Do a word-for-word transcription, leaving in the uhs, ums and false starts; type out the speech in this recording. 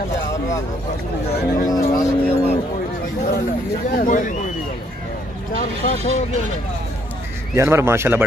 जानवर माशाल्लाह।